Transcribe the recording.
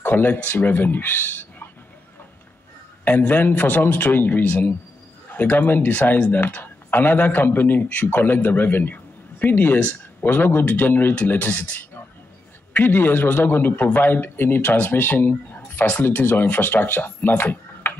Collects revenues. And then for some strange reason, the government decides that another company should collect the revenue. PDS was not going to generate electricity. PDS was not going to provide any transmission facilities or infrastructure, nothing.